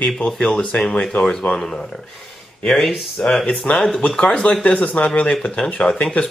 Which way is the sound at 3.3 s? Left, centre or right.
Left.